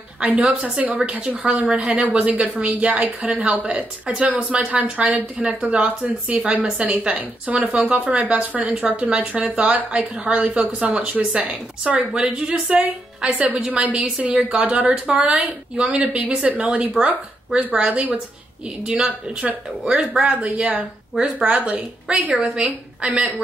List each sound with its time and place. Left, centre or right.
0.5 s speech: right
1.2 s a woman's voice: right
14.5 s a woman's voice: centre
22.6 s a woman's voice: centre